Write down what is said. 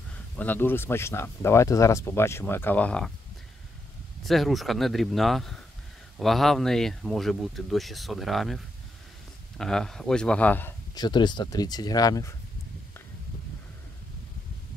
Вона дуже смачна. Давайте зараз побачимо, яка вага. Це грушка не дрібна. Вага в неї може бути до 600 грамів. Ось вага 430 грамів.